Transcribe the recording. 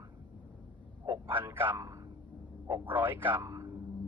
6,000 กรัม 600 กรัม